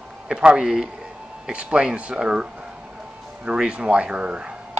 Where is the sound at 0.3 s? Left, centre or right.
Centre.